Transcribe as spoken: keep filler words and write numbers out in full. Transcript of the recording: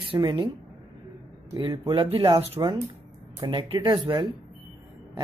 Remaining. We'll pull up the last one, connect it as well.